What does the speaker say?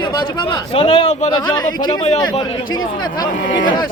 Hacı baba. Sana yalvaracağıma parama yalvarırım. İkinizi de tam 1 lira.